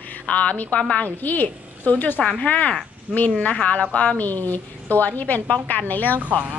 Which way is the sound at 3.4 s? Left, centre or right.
Left.